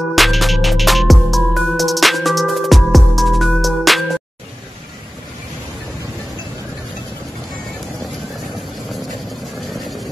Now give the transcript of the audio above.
(no speech)